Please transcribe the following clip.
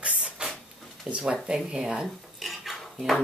Is what they had. And